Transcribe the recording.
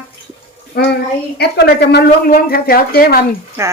เออแอดก็เลยจะมาล้วงๆแถวๆเจ๊วัน